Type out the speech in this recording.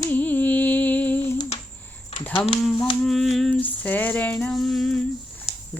ధమ్మం శరణం.